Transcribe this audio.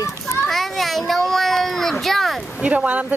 I don't want him to jump. You don't want him to